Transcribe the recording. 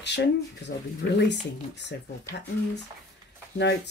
Because I'll be releasing several patterns. Notes.